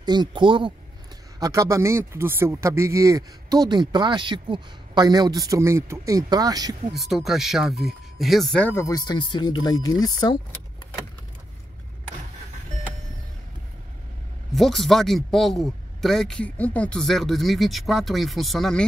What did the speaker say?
Em couro, acabamento do seu tablier todo em plástico, painel de instrumento em plástico. Estou com a chave reserva, vou estar inserindo na ignição. Volkswagen Polo Track 1.0 2024 em funcionamento.